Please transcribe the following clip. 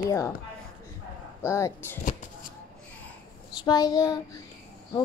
Yeah, but spider.